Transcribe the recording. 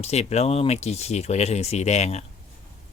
30แล้วมากี่ขีดกว่าจะถึงสีแดงอะ